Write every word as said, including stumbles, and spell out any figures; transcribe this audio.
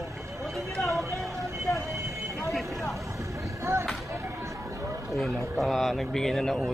Ayun, oh, pa, nagbigay na ng